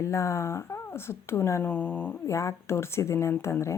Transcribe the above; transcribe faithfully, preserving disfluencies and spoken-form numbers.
ಎಲ್ಲ ಸುತ್ತು ನಾನು ಯಾಕೆ ತೋರಿಸಿದ್ದೀನಿ ಅಂತಂದರೆ.